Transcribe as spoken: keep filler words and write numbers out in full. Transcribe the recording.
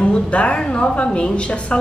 Mudar novamente essa